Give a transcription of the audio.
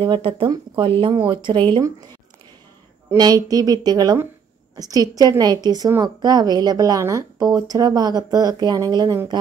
വട്ടത്തും കൊല്ലം ഓച്ചിറയിലും nightie ബിറ്റുകളും stitched നൈറ്റീസും ഒക്കെ available ആണ്. ഇപ്പോൾ ഓച്ചിറ ഭാഗത്ത് ഒക്കെ ആണെങ്കിൽ നിങ്ങൾക്ക്